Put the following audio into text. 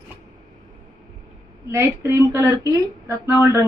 Light cream కలర్కి రత్నావళి రంగు.